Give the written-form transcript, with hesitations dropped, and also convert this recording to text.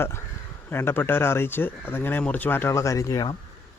വേണ്ടപ്പെട്ടവരെ അറിയിച്ച് അതെങ്ങനെ മുറിച്ച് മാറ്റാനുള്ള കാര്യം ചെയ്യണം.